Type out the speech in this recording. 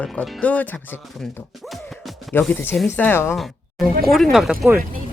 것도 장식품도. 여기도 재밌어요. 꼴인가 보다, 꼴.